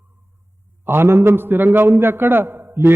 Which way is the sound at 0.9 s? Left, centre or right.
Right.